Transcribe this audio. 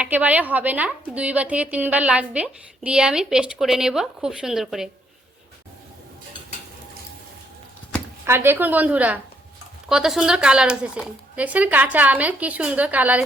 একেবারে হবে না, দুইবার থেকে তিনবার লাগবে। দিয়ে আমি পেস্ট করে নেব খুব সুন্দর করে। আর দেখুন বন্ধুরা, কত সুন্দর কালার এসেছে, দেখছেন কাঁচা আমের কি সুন্দর কালার।